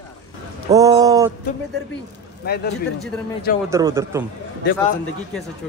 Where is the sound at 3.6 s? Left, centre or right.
Centre.